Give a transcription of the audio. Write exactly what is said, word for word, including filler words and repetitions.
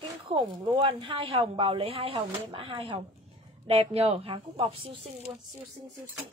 Kinh khủng luôn. Hai hồng, bảo lấy hai hồng lên mã hai hồng. Đẹp nhờ, hàng cúc bọc siêu xinh luôn, siêu xinh siêu xinh.